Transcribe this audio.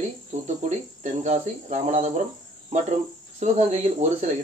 தூத்துக்குடி, தென்காசி, ராமநாதபுரம் மற்றும் சிவகங்கையில் ஒரு சில.